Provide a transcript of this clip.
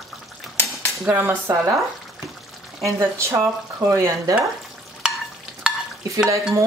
Garam masala and the chopped coriander. If you like more